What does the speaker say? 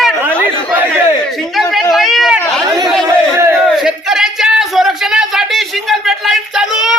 Single phase light. शेतकऱ्याच्या संरक्षणासाठी single phase light चालू.